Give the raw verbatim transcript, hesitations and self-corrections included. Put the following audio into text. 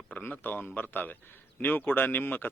ತೊಗೊಂಡು ಬರ್ತವೆ. ನೀವು ಕೂಡ ನಿಮ್ಮ.